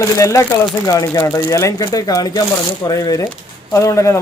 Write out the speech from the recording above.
ഇതിൽ എല്ലാ കളേഴ്സും കാണിക്കാം കേട്ടോ. എലൈൻ കട്ട് കാണിക്കാൻ പറഞ്ഞു കുറേ പേര്, അതുകൊണ്ട് തന്നെ.